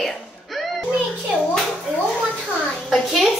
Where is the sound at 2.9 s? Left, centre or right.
Centre.